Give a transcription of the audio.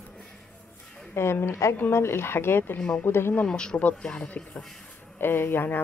من أجمل الحاجات اللي موجودة هنا المشروبات دي على فكرة. يعني.